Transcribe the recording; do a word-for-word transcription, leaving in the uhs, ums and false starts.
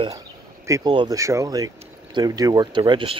The people of the show, they, they do work the register.